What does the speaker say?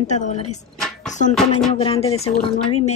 Dólares. Son tamaño grande, de seguro 9,5.